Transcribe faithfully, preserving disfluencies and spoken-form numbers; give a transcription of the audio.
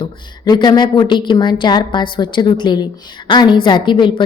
रिकाम्या पोटी किमान चार पाच स्वच्छ धुतलेले आणि जाती बेलपत्र.